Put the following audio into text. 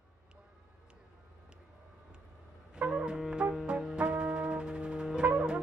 (no speech)